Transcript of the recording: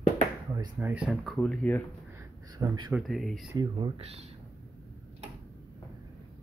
Oh, it's nice and cool here, so I'm sure the AC works.